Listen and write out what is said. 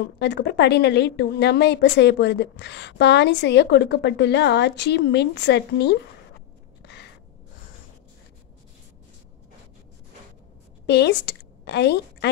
அதுக்கப்புறம் படிநிலை 2 நம்ம இப்போ செய்ய போகிறது பானி செய்ய கொடுக்கப்பட்டுள்ள ஆச்சி மின்ட் சட்னி பேஸ்ட் ஐ.